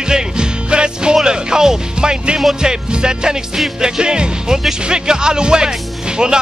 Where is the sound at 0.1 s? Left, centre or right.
Right.